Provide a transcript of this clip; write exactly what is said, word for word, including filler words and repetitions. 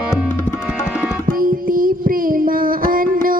ಪ್ರೀತಿ ಪ್ರೇಮ ಅನ್ನೋ.